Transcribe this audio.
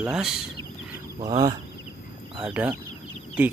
Wah, ada.